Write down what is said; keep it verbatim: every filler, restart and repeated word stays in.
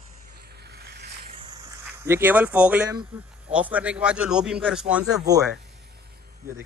ये केवल fog lamp of करने के बाद जो लो बीम का रिस्पॉन्स है वो है। ये देखिए।